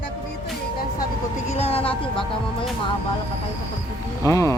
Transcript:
Ako dito eh. Kaya sabi ko, tigilan na natin. Baka mamaya maabala pa tayo sa pagtitinda. Oo.